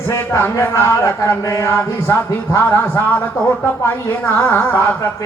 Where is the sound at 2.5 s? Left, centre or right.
Left.